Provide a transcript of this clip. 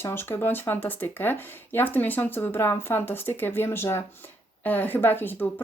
Książkę bądź fantastykę. Ja w tym miesiącu wybrałam fantastykę. Wiem, że chyba jakiś był